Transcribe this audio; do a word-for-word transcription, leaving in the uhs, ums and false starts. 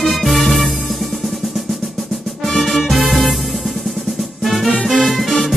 (no speech)